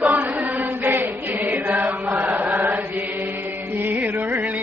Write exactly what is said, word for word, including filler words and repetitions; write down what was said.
கொண்டே கிரமாகி. இருள்.